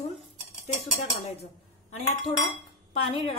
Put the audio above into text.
ते सुद्धा घालायचं आणि यात थोडं पाणी.